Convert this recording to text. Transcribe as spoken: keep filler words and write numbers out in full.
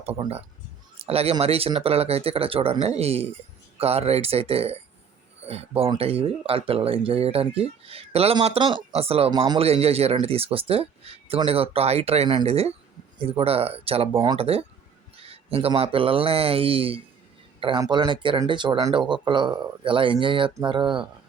తప్పకుండా. అలాగే మరీ చిన్నపిల్లలకైతే ఇక్కడ చూడండి, ఈ కార్ రైడ్స్ అయితే బాగుంటాయి. ఇవి వాళ్ళ పిల్లలు ఎంజాయ్ చేయడానికి. పిల్లలు మాత్రం అసలు మామూలుగా ఎంజాయ్ చేయరండి తీసుకొస్తే. ఇదిగోండి, ఒక టాయ్ ట్రైన్ అండి ఇది. ఇది కూడా చాలా బాగుంటుంది. ఇంకా మా పిల్లల్ని ఈ ట్రాంపోలిన్ ఎక్కారండి. చూడండి, ఒక్కొక్కరు ఎలా ఎంజాయ్ చేస్తున్నారో.